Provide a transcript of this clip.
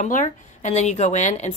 and then you go in and